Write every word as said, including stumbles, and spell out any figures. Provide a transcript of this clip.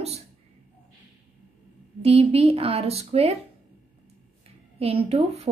D B R square into four.